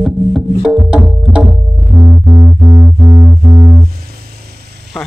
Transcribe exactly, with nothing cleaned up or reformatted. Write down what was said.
(no speech)